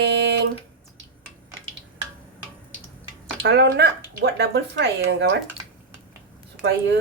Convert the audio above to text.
Kalau nak buat double fry ya kawan, supaya